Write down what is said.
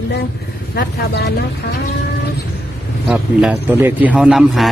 แบ่งรัฐบาลนะคะ ครับนี่แหละตัวเลขที่เขานำหา